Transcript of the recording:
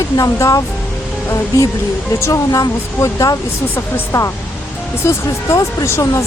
Нам дав Біблію? Для чого нам Господь дав Ісуса Христа? Ісус Христос прийшов на